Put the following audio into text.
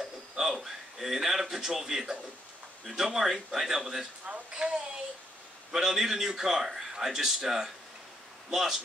Oh, an out-of-control vehicle. Don't worry, I dealt with it. Okay. But I'll need a new car. I just, lost.